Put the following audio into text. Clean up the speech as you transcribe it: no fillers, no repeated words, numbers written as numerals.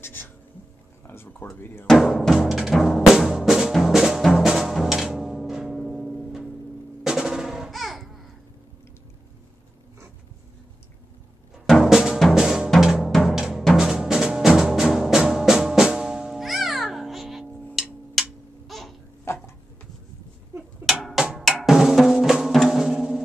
I just record a video.